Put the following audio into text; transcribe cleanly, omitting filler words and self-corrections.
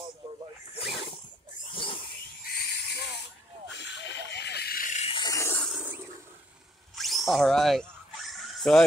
All right. So